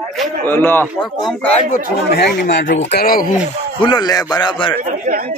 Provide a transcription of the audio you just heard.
बोलो। कोई काम काज वो थू हैंग नहीं मान रहो, करो खुलो ले बराबर।